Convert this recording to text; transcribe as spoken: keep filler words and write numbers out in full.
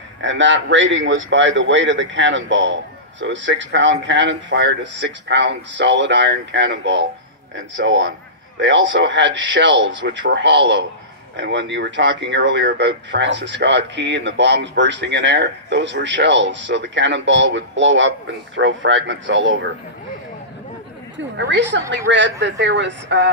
And that rating was by the weight of the cannonball. So a six-pound cannon fired a six-pound solid iron cannonball, and so on. They also had shells, which were hollow. And when you were talking earlier about Francis Scott Key and the bombs bursting in air, those were shells. So the cannonball would blow up and throw fragments all over. I recently read that there was uh,